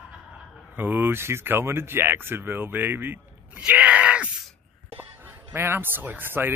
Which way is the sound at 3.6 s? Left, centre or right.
Centre.